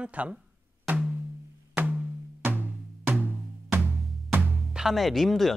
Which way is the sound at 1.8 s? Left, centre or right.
Right.